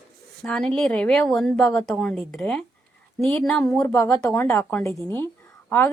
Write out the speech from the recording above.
ನಾನಿಲ್ಲಿ ರವೆ ಒಂದು ಭಾಗ ತೊಗೊಂಡಿದ್ರೆ ನೀರನ್ನ 3 ಭಾಗ ತೊಗೊಂಡು ಹಾಕ್ಕೊಂಡಿದ್ದೀನಿ. ಹಾಗೆ.